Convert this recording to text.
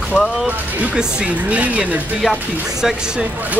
Club. You can see me in the VIP section.